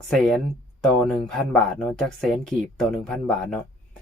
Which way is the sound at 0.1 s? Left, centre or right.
Centre.